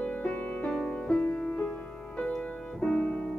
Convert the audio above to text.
(no speech)